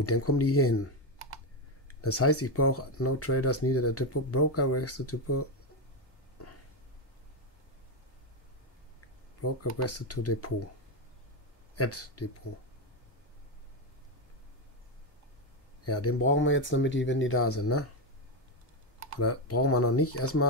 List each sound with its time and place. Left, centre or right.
0.0 s speech: left
1.9 s speech: left
9.4 s speech: left
11.7 s speech: left
15.8 s speech: left
19.1 s speech: left